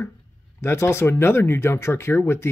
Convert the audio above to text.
That's also another new dump truck here with the